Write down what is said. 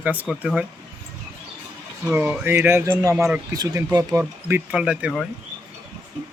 কাজ করতে হয়। তো এইটার জন্য আমার কিছুদিন পর পর বিট পাল্টাইতে হয়।